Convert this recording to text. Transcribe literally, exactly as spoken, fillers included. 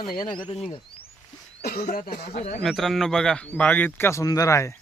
मित्रांनो, बघा, बाग इतका सुंदर आहे.